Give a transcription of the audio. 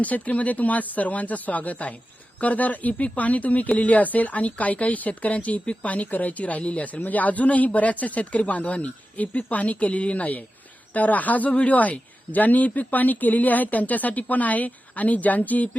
शेतकरीमध्ये तुम्हा सर्वांचं स्वागत आहे. खरं तर ई पीक पाहणी तुम्ही केलेली असेल आणि काही काही शेतकऱ्यांची ई पीक पाहणी करायची राहिलेली असेल, म्हणजे अजूनही बऱ्याचशा शेतकरी बांधवांनी ई पीक पाहणी केलेली नाही आहे. तर हा जो व्हिडिओ आहे, ज्यांनी ई पीक पाहणी केलेली आहे त्यांच्यासाठी पण आहे आणि ज्यांची ई पीक